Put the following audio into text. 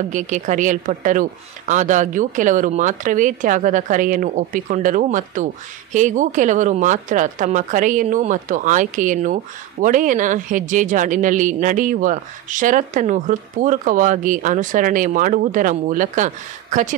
ಭಾಗ್ಯಕ್ಕೆ ಕರೆಯಲ್ಪಟ್ಟರು. ಆದಾಗ್ಯೂ ಕೆಲವರು ಮಾತ್ರವೇ ತ್ಯಾಗದ ಕರೆಯನ್ನು ಒಪ್ಪಿಕೊಂಡರು ಮತ್ತು ಹೇಗೂ ಕೆಲವರು ಮಾತ್ರ ತಮ್ಮ ಕರೆಯನ್ನು ಮತ್ತು ಆಯ್ಕೆಯನ್ನು ಒಡೆಯನ ಹೆಜ್ಜೆಜಾಡಿನಲ್ಲಿ ನಡೆಯುವ ಷರತ್ತನ್ನು ಹೃತ್ಪೂರ್ವಕವಾಗಿ ಅನುಸರಣೆ ಮಾಡುವುದರ ಮೂಲಕ ಖಚಿತ.